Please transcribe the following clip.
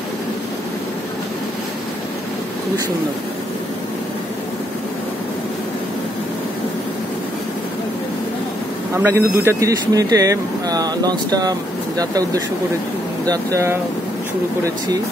খুবই সুন্দর। আমরা কিন্তু 2টা 30 মিনিটে লঞ্চটা যাত্রা উদ্দেশ্য করে যাত্রা শুরু করেছি।